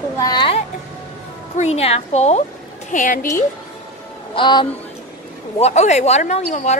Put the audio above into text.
Flat, green apple, candy. What? Okay, watermelon. You want watermelon?